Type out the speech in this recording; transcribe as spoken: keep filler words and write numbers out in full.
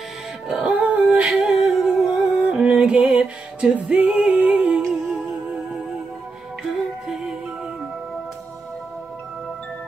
All I have, I wanna give to thee. Oh, baby.